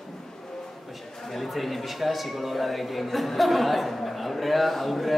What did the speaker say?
Hoxe, gelditze ginen pixka, psikologo lan egite ginen pixka bat, zen, venga, aurrea, aurrea.